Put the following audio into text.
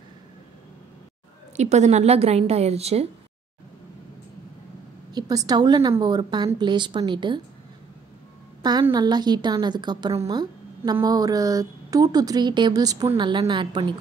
இப்போ அது நல்லா கிரைண்ட் ஆயிருச்சு. இப்போ ஸ்டவ்வில் நம்ம ஒரு பேன் ப்ளேஸ் பண்ணிவிட்டு பேன் நல்லா ஹீட் ஆனதுக்கப்புறமா நம்ம ஒரு 2 to 3 table spoon நல்லெண்ணெய் ஆட் பண்ணிக்கோங்க.